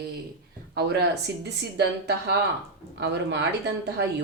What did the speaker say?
ಅವರ ಸಿದ್ಧಿಸಿದಂತಹ, ಅವರು ಮಾಡಿದಂತಹ.